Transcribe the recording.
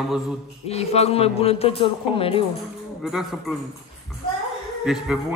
Am văzut. Îi fac numai bunătăți oricum, mereu. Vedeam să plâng. Deci pe bune.